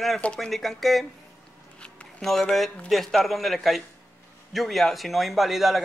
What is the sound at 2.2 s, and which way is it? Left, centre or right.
A man's voice, centre.